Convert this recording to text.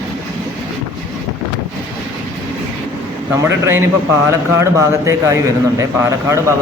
നമ്മുടെ ട്രെയിൻ ഇപ്പോൾ പാലക്കാട് ഭാഗത്തേക്കായി വരുന്നുണ്ട്. പാലക്കാട്.